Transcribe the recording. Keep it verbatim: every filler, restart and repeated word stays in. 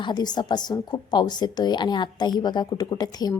दहा दिवसापासून खूप पाऊस येतोय आणि आत्ताही बघा कुठे कुठे थेंब.